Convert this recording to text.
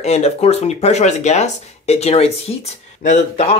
And of course, when you pressurize a gas, it generates heat. Now, the hot